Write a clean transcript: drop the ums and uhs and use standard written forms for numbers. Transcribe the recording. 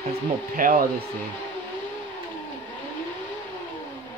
Has more power, this thing.